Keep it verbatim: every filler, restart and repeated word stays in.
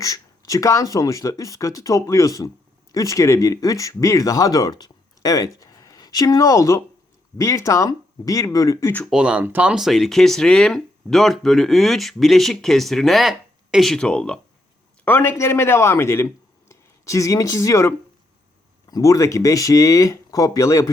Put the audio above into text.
Çıkan sonuçla üst katı topluyorsun. üç kere bir üç, bir daha dört. Evet. Şimdi ne oldu? bir tam bir bölü üç olan tam sayılı kesrim dört bölü üç bileşik kesrine eşit oldu. Örneklerime devam edelim. Çizgimi çiziyorum. Buradaki beşi kopyala yapıştır.